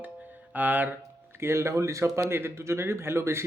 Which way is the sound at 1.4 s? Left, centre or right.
Right.